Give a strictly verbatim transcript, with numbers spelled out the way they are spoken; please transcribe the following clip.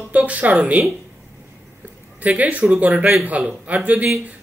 সত্যক সারণী থেকে শুরু করাটাই ভালো। আর যদি